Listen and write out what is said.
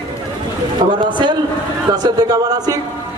আবার রাসেল, রাসেল থেকে আবার আসিফ।